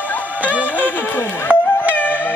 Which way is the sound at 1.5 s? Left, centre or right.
Right.